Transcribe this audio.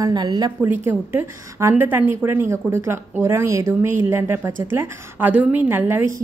நல்லா புளிக்க விட்டு அந்த தண்ணி கூட நீங்கள் கொடுக்கலாம். உரம் எதுவுமே இல்லைன்ற பட்சத்தில் அதுவுமே நல்லாவே.